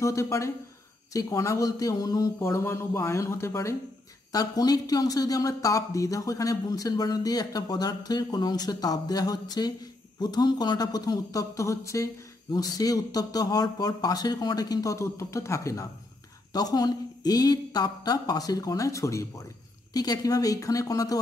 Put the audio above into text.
হতে পারে। সেই কণা বলতে অণু, পরমাণু বা আয়ন হতে পারে। তার কোনো একটি অংশ যদি আমরা তাপ দিই, দেখো এখানে বুনসেন বার্নার দিয়ে একটা পদার্থের কোনো অংশে তাপ দেওয়া হচ্ছে, প্রথম কণাটা প্রথম উত্তপ্ত হচ্ছে এবং সে উত্তপ্ত হওয়ার পর পাশের কণাটা কিন্তু অত উত্তপ্ত থাকে না, তখন এই তাপটা পাশের কণায় ছড়িয়ে পড়ে। ঠিক একইভাবে এইখানে কণাতেও।